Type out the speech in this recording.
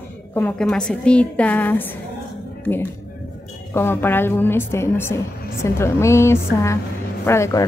Como que macetitas, miren, como para algún, no sé, centro de mesa, para decorar.